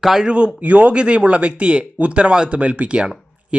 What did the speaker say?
കഴിവും യോഗ്യതയുമുള്ള വ്യക്തിയെ ഉത്തരവാദിത്വമേൽപ്പിക്കുകയാണ്.